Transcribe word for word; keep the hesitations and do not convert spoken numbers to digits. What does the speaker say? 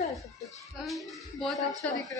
बहुत अच्छा दिख रहा।